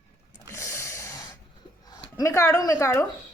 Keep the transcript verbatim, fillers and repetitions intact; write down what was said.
मी काढू, मी काढू.